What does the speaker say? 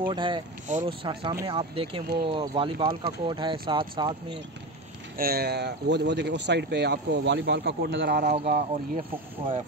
Court है और उस सामने आप देखें वो वॉलीबॉल का कोर्ट है। साथ साथ में वो देखें उस साइड पे आपको वॉलीबॉल का कोर्ट नज़र आ रहा होगा और ये।